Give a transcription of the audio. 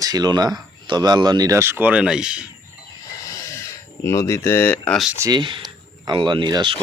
ছিল না, তবে আল্লাহ নিরাশ করে নাই। নদীতে আসছি, আল্লাহ নিরাশ।